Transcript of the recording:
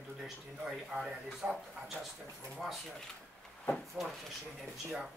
Dudeștii Noi a realizat această frumoasă forță și energie a.